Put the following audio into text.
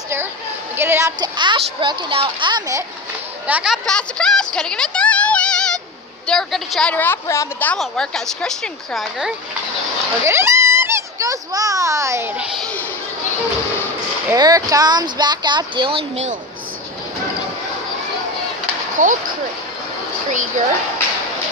Get it out to Ashbrook, and now Emmett. Back up, pass across, gonna get it through, and they're gonna try to wrap around, but that won't work as Christian Krieger. We'll get it out, it goes wide. Here comes back out Dylan Mills. Cole Krieger.